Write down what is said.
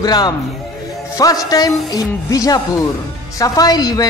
Program. First time in Bijapur. Sapphire event.